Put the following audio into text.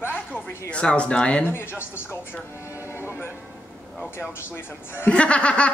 Back over here. Sal's dying. Let me adjust the sculpture a little bit. Okay, I'll just leave him.